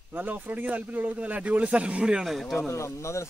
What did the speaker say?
നല്ല off roading താല്പര്യമുള്ളവർക്ക് നല്ല അടിപൊളി സ്ഥലം കൂടിയാണ് ഏറ്റവും നല്ലത്. ഒന്നാമത്തെ.